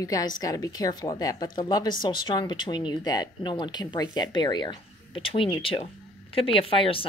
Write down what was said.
You guys got to be careful of that. But the love is so strong between you that no one can break that barrier between you two. Could be a fire sign.